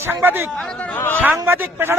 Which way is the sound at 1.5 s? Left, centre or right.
Right.